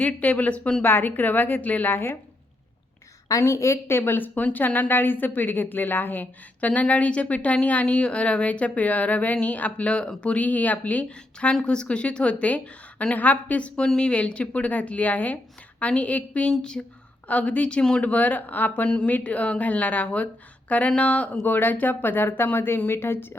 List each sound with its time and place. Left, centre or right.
0.0 s a woman's voice: left
0.8 s a woman's voice: left
1.9 s a woman's voice: left
3.2 s a woman's voice: left
11.6 s a woman's voice: centre
13.1 s a woman's voice: left
13.8 s a woman's voice: centre; by 16.5 s left
16.5 s speech: centre
17.2 s a woman's voice: left
18.0 s a woman's voice: left
18.9 s a woman's voice: left
21.4 s a woman's voice: left